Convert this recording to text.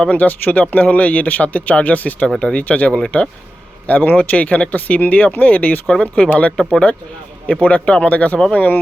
পাবেন। জাস্ট শুধু আপনার হলো এটার সাথে চার্জার সিস্টেম, এটা রিচার্জেবল এটা, এবং হচ্ছে এখানে একটা সিম দিয়ে আপনি এটা ইউজ করবেন। খুবই ভালো একটা প্রোডাক্ট। এই প্রোডাক্টটা আমাদের কাছে পাবেন। এবং